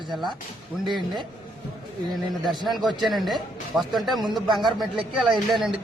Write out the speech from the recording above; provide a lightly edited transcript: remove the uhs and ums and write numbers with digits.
జిల్లా ఉండి అండి. నేను దర్శనానికి వచ్చానండి. వస్తుంటే ముందు బంగారు మెట్లు ఎక్కి అలా వెళ్ళానండి.